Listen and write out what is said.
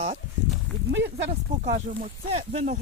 Ми зараз покажемо. Це виноград.